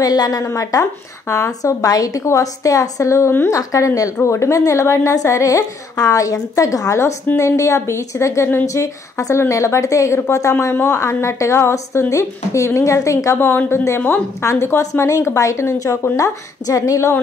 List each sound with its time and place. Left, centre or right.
0.0 s speech: left
0.4 s a woman's voice: left
3.5 s a woman's voice: left
10.5 s a woman's voice: left
13.4 s a woman's voice: left